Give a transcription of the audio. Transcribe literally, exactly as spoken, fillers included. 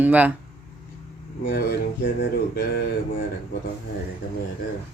บ่ เมื่อไปโรงเรียนเด้อลูกเด้อเมื่อแล้วก็บ่ต้องให้กันกับแม่เด้อ.